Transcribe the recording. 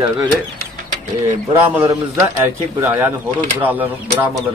Böyle Brahmalarımızda erkek Brahma, yani horoz Brahmalarımız.